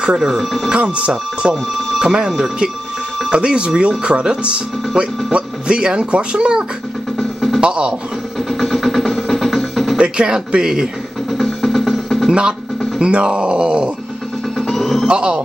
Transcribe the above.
Critter, Concept, Klump, Commander, Key. Are these real credits? Wait, what? The end question mark? Uh-oh. It can't be. Not... No! Uh-oh.